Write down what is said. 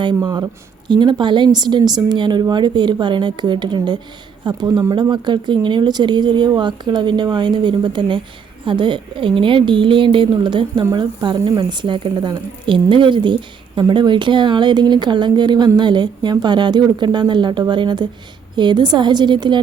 മാറും. ഇങ്ങനെ പല ഇൻസിഡൻസും ഞാൻ ഒരുപാട് പേര് പറയണത് കേട്ടിട്ടുണ്ട്. അപ്പോൾ നമ്മുടെ മക്കൾക്ക് ഇങ്ങനെയുള്ള ചെറിയ ചെറിയ വാക്കുകൾ അവന്റെ വായിൽ നിന്ന് വരുമ്പോൾ തന്നെ അത് എങ്ങനെയാണ് ഡീൽ ചെയ്യേണ്ടതെന്നുള്ളത് നമ്മൾ പറഞ്ഞ് മനസ്സിലാക്കേണ്ടതാണ്. എന്ന് കരുതി നമ്മുടെ വീട്ടിലെ നാളെ ഏതെങ്കിലും കള്ളൻ കയറി വന്നാൽ ഞാൻ പരാതി കൊടുക്കണ്ടെന്നല്ല കേട്ടോ പറയണത്. ഏത് സാഹചര്യത്തിലാണ്.